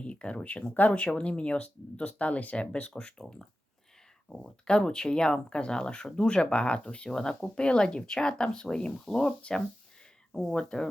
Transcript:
Короче. Ну, короче, вони мені досталися безкоштовно. От. Короче, я вам казала, що дуже багато всього накупила дівчатам своїм, хлопцям. От.